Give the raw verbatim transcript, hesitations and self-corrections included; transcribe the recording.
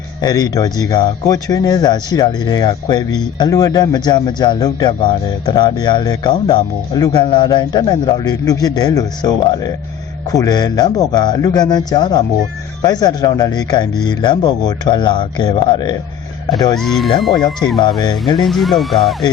အဲ့ဒီအဒေါ်ကြီးကကိုချွေးနှဲစာရှိတာလေးတွေကခွဲပြီးအလှူအတန်းမကြာမကြာလုပ်တတ်ပါတယ်။သဒ္ဓါတရားလည်းကောင်းတာမို့အလှူခံလာတိုင်းတတ်နိုင်တဲ့လေးလှူဖြစ်တယ်လို့ဆိုပါတယ်။ခုလဲလမ်းပေါ်ကအလှူခံသံကြားတာမို့ပိုက်ဆံတစ်ထောင်တန်လေးကိုင်ပြီးလမ်းပေါ်ကိုထွက်လာခဲ့ပါတယ်။အဒေါ်ကြီးလမ်းပေါ်ရောက်ချိန်မှာပဲငလျင်ကြီးလှုပ်ကာအိမ်